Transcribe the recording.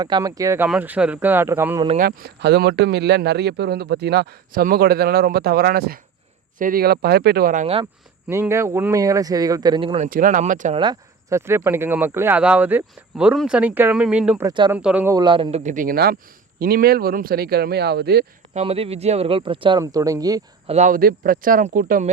மறக்காமல் கீழே கமெண்ட் செக்ஷனில் இருக்கிற ஆர்டர் கமெண்ட் பண்ணுங்கள். அது மட்டும் இல்லை, நிறைய பேர் வந்து பார்த்திங்கன்னா சமூக வலைதளங்களில் ரொம்ப தவறான செய்திகளை பரப்பிட்டு வராங்க. நீங்கள் உண்மையான செய்திகள் தெரிஞ்சுக்கணும்னு நினச்சிங்கன்னா நம்ம சேனலை சப்ஸ்கிரைப் பண்ணிக்கோங்க மக்களே. அதாவது வரும் சனிக்கிழமை மீண்டும் பிரச்சாரம் தொடங்க உள்ளார் என்று கேட்டிங்கன்னா, இனிமேல் வரும் சனிக்கிழமை ஆவது நமது விஜய் அவர்கள் பிரச்சாரம் தொடங்கி, அதாவது பிரச்சாரம் கூட்டம்.